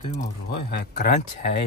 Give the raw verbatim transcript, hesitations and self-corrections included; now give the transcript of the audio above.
हाय, crunch है।